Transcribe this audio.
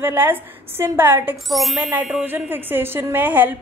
Well as symbiotic form में nitrogen fixation में help.